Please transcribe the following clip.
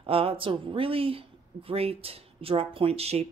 It's a really great drop point shape.